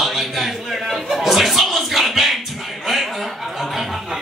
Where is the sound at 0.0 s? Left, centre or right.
Centre.